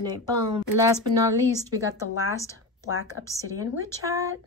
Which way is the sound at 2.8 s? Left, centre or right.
Left.